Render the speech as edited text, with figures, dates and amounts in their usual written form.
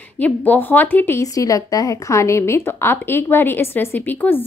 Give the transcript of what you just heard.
ये बहुत ही टेस्टी लगता है खाने में, तो आप एक बार इस रेसिपी को।